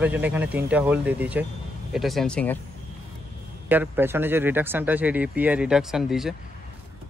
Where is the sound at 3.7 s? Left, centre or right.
Centre.